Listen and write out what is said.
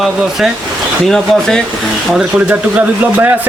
আছে, নিমাপু আছে, আমাদের কলিজার টুকরা বিপ্লব ভাই আছে।